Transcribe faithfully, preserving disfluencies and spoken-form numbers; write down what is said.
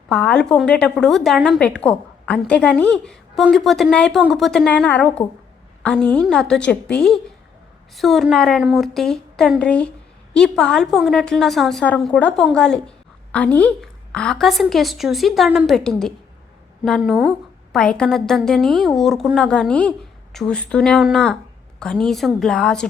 పాలు పొంగేటప్పుడు దండం పెట్టుకో, అంతేగాని పొంగిపోతున్నాయి పొంగిపోతున్నాయని అరవకు అని నాతో చెప్పి, సూర్యనారాయణమూర్తి తండ్రి, ఈ పాలు పొంగినట్లు నా సంసారం కూడా పొంగాలి అని ఆకాశం కేసు చూసి దండం పెట్టింది. నన్ను పైకనద్దందని ఊరుకున్నా కానీ చూస్తూనే ఉన్నా. కనీసం గ్లాసు.